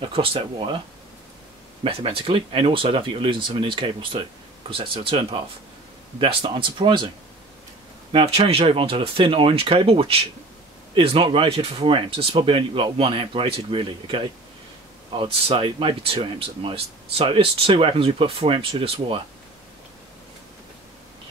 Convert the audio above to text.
across that wire, mathematically, and also I don't think you're losing some of these cables too, because that's the return path. That's not unsurprising. Now I've changed over onto the thin orange cable, which is not rated for 4 amps. It's probably only like 1 amp rated really, okay? I'd say maybe 2 amps at most. So let's see what happens when we put 4 amps through this wire.